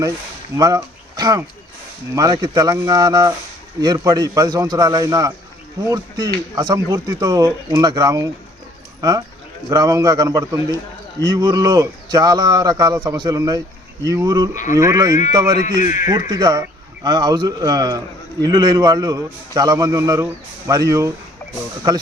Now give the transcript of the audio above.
మనకి తెలంగాణ ఏర్పడి 10 సంవత్సరాలైనా పూర్తి అసంపూర్తితో ఉన్న గ్రామంగా కనబడుతుంది. ఈ ఊరిలో చాలా రకాల సమస్యలు ఉన్నాయి. ఈ ఊరిలో ఇంతవరకు పూర్తిగా ఇల్లు లేని వాళ్ళు చాలామంది ఉన్నారు. మరియు.